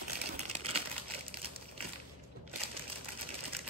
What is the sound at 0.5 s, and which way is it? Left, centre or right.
Crumpling, right.